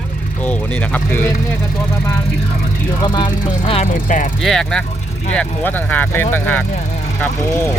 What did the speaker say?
โอ้นี่นะครับคือ เลนเนี่ยก็ตัวประมาณอยู่ประมาณ15,000 18,000 แยกนะ แยกหัวต่างหากเลนต่างหาก เนี่ยนะครับ โอ้